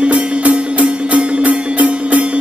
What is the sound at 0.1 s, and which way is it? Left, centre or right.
Music, right.